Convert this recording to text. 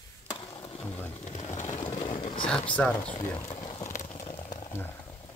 Sap-sariq suvi ham.